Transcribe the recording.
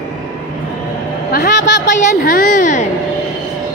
Mahaba pa yan, Han.